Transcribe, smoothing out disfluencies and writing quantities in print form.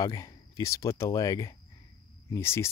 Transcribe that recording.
If you split the leg and you see